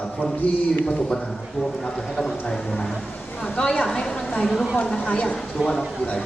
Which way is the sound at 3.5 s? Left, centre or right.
Centre.